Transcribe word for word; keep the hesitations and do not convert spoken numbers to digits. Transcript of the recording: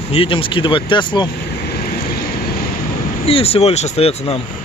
Едем скидывать Теслу. И всего лишь остается нам.